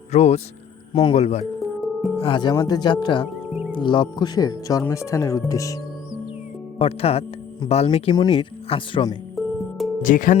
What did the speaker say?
রোজ মঙ্গলবার। আজ আমাদের যাত্রা লবকুশের জন্মস্থানের উদ্দেশ্যে, অর্থাৎ বাল্মীকি মুনির আশ্রমে, যেখানে।